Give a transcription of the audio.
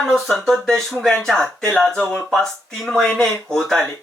संतोष देशमुख यांच्या हत्येला जवळपास 3 महिने होत आले.